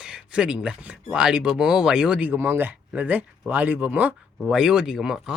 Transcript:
சரிங்களா? வாலிபமோ வயோதிகமோங்க, என்னது வாலிபமோ வயோதிகமோ.